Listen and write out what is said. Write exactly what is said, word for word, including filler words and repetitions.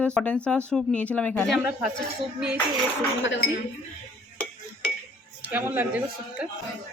Hot and sour soup নিয়েছিলাম এখানে। আমরা ফার্স্টে স্যুপ নিয়েছি, এই স্যুপ খাচ্ছি। কেমন লাগছে গো স্যুপটা?